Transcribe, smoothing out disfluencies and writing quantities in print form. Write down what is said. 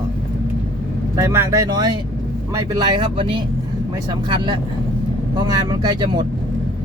ได้มากได้น้อยไม่เป็นไรครับวันนี้ไม่สำคัญแล้ว เพราะงานมันใกล้จะหมด